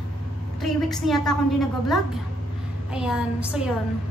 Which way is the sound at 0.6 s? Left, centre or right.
Centre.